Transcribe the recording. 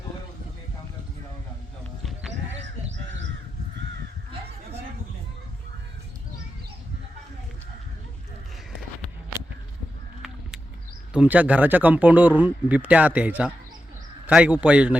तुमच्या घराच्या कंपाऊंडवरून बिबट्या आत यायचा, काय उपाययोजना?